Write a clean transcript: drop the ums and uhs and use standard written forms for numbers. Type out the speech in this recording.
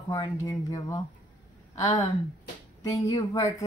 Quarantine people. Thank you for